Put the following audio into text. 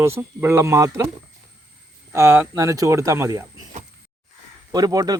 ദിവസം വെള്ളം മാത്രം നനച്ചു കൊടുത്താൽ മതിയാകും. ഒരു പോട്ടിൽ.